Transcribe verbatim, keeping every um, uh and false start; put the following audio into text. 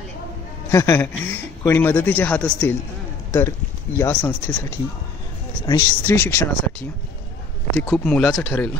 कोणी मदतीचे हात असतील तर या संस्थेसाठी आणि स्त्री शिक्षणासाठी ते खूप मोलाचं ठरेल.